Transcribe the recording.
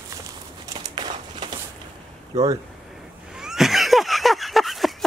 George.